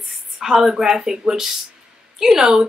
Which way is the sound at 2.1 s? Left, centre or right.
Centre.